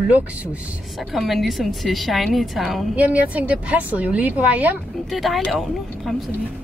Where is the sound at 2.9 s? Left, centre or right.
Right.